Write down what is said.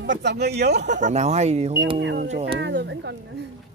Bật giọng người yếu. Quả nào hay thì không cho ấy. Rồi vẫn còn.